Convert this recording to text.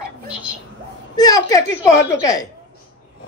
E é o que? Que porra tu quer?